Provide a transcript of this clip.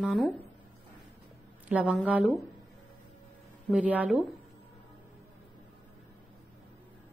లవంగాలు, మిరియాలు.